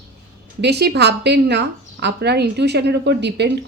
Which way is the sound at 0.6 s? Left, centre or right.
Right.